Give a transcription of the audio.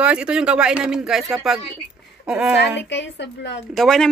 Guys, ito yung gawain namin guys kapag oo. Sali kayo sa vlog. Gawain namin.